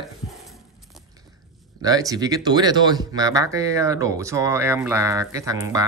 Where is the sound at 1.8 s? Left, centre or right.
Centre.